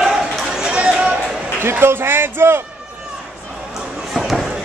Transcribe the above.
Keep those hands up.